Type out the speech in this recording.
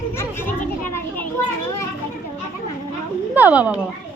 বাবা বাবা বাবা।